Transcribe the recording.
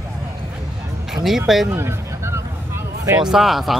คันนี้เป็น Forza.